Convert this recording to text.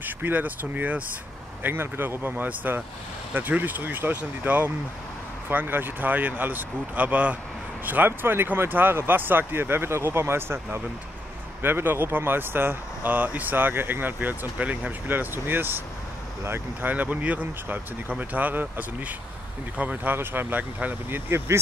Spieler des Turniers. England wird Europameister. Natürlich drücke ich Deutschland die Daumen. Frankreich, Italien, alles gut. Aber schreibt mal in die Kommentare, was sagt ihr? Wer wird Europameister? Guten Abend. Wer wird Europameister? Ich sage, England wird's und Bellingham Spieler des Turniers. Liken, teilen, abonnieren. Schreibt es in die Kommentare. Also nicht in die Kommentare schreiben, liken, teilen, abonnieren. Ihr wisst.